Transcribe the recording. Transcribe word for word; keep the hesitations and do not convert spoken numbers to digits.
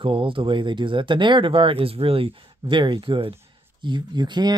Cool the way they do that. The narrative art is really very good. You you can't.